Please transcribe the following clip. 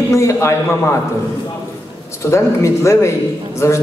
Рідної альма-матер. Студент кмітливий завжди.